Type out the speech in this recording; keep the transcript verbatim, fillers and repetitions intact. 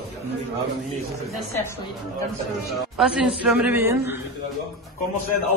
Det ser så Hva syns dere om revyen? Kom og se.